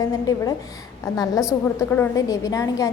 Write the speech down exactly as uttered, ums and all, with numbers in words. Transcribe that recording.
പറയുന്നുണ്ട്, ഇവിടെ നല്ല സുഹൃത്തുക്കളുണ്ട്. നെവിനാണെങ്കിൽ.